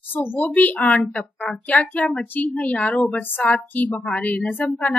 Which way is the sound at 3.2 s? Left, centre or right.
Left.